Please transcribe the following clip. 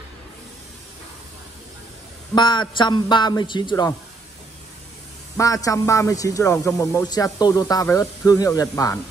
339 triệu đồng. 339 triệu đồng cho một mẫu xe Toyota Vios thương hiệu Nhật Bản.